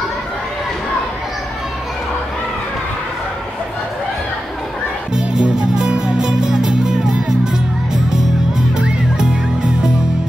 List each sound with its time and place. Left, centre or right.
5.1 s music: centre
8.7 s music: centre